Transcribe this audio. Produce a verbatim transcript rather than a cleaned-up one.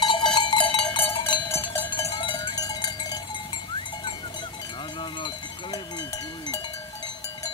No, no, no, tu.